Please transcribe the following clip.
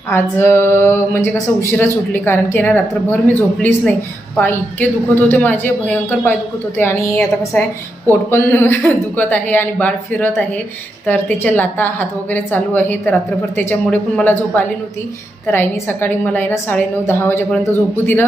आज म्हणजे कसं उशिराच उठली, कारण की ना रात्रभर मी झोपलीच नाही. पाय इतके दुखत होते माझे, भयंकर पाय दुखत होते. आणि आता कसं आहे, पोट पण दुखत आहे आणि बाळ फिरत आहे, तर त्याच्या लाता हात वगैरे चालू आहे. तर रात्रभर त्याच्यामुळे पण मला झोप आली नव्हती. तर आईने सकाळी मला आहे ना 9:30-10 वाजेपर्यंत झोपू दिलं.